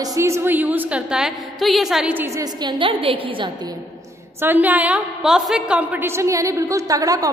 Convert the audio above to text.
Policies वो use करता है, तो ये सारी चीज़ें इसके अंदर देखी जाती है। समझ में आया? परफेक्ट कंपटीशन यानी बिल्कुल तगड़ा।